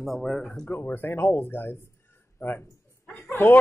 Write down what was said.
No, we're saying holes, guys. All right.